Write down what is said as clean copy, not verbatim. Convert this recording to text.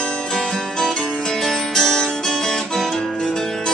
(no speech)